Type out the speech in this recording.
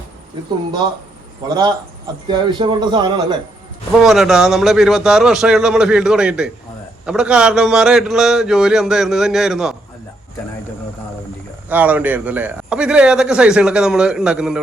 ഈ തുമ്പ വളരെ അത്യാവശ്യമുള്ള സാധനമാണ് അല്ലേ? അപ്പൊ മോനേട്ടാ, നമ്മളിപ്പോ 26 വർഷമായുള്ള നമ്മുടെ ഫീൽഡ് തുടങ്ങിയിട്ട് നമ്മുടെ കാരണവന്മാരായിട്ടുള്ള ജോലി എന്തായിരുന്നു? ഇത് തന്നെയായിരുന്നോ? അല്ല, അച്ഛനായിട്ടൊക്കെ കാളവണ്ടിക്ക്. കാളവണ്ടിയായിരുന്നു അല്ലേ? അപ്പൊ ഇതിൽ ഏതൊക്കെ സൈസുകളൊക്കെ നമ്മൾ ഉണ്ടാക്കുന്നുണ്ട്?